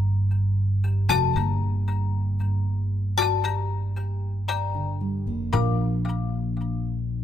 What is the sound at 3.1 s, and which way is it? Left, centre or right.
Music, centre.